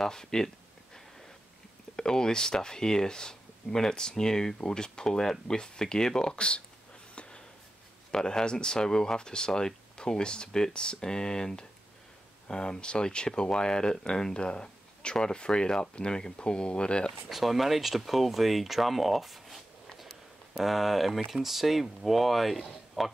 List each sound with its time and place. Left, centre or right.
0.0 s speech: centre
2.0 s speech: centre
6.3 s speech: left
7.2 s a sound: left
8.1 s speech: centre
17.3 s speech: centre